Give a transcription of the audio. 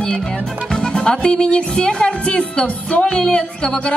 От имени всех артистов Соль-Илецкого.